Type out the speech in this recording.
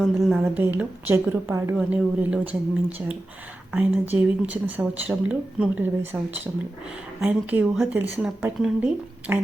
1940లో జగురుపాడు అనే ఊరిలో జన్మించారు. ఆయన జీవించిన సంవత్సరములు 120 సంవత్సరములు. ఆయనకి ఊహ తెలిసినప్పటి నుండి ఆయన.